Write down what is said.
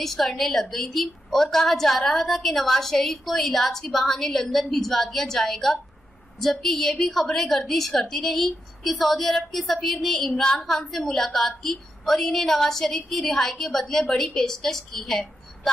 करने लग गई थी और कहा जा रहा था कि नवाज शरीफ को इलाज के बहाने लंदन भिजवा दिया जाएगा, जबकि ये भी खबरें गर्दिश करती रहीं कि सऊदी अरब के सफ़ीर ने इमरान खान से मुलाकात की और इन्हें नवाज शरीफ की रिहाई के बदले बड़ी पेशकश की है।